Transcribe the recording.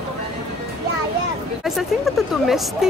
Yeah, I am. Guys, I think that the domestic